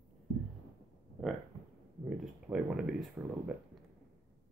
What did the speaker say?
All right, let me just play one of these for a little bit.